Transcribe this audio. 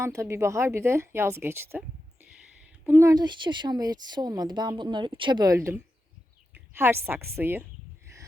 Tabii bahar bir de yaz geçti. Bunlarda hiç yaşam belirtisi olmadı. Ben bunları üçe böldüm. Her saksıyı.